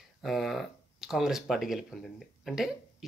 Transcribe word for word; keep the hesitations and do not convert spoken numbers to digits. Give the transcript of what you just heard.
Congress party గెలుపొందింది. అంటే.